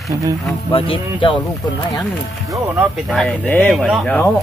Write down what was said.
ເອົ້າ ບ່າວຈິດ ເຈົ້າລູກເພິ່ນມາຫຍັງນີ້? ໂອ້ ເນາະ ເປັນຕາຮັກເປັນຕາແພງເນາະ. ເນາະ.